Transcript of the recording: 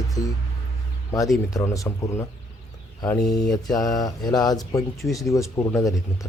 मादी मित्रांनो संपूर्ण. आणि याला आज 25 दिवस पूर्ण झालेत मित्रांनो.